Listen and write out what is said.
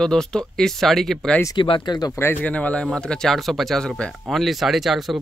तो दोस्तों इस साड़ी की प्राइस की बात करें तो प्राइस रहने वाला है मात्र 450 रुपये, ओनली 450।